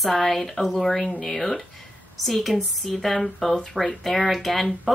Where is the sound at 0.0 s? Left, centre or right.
Centre.